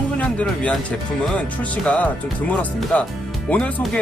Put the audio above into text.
청소년들을 위한 제품은 출시가 좀 드물었습니다. 오늘 소개.